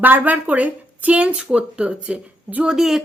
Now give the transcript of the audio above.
বারবার করে চেঞ্জ করতে হচ্ছে। যদি